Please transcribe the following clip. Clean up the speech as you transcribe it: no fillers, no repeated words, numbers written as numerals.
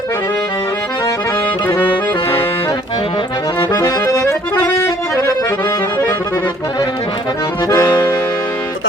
(no speech)